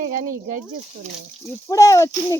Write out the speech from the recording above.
కానీ గజ్జిస్తున్నాయి. ఇప్పుడే వచ్చింది.